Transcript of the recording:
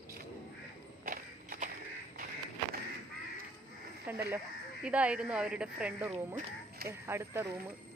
കണ്ടല്ലോ, ഇതായിരുന്നു അവരുടെ ഫ്രണ്ട് റൂം. അടുത്ത റൂം.